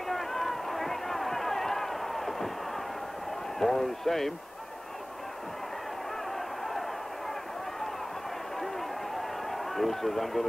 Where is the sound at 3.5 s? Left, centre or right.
Centre.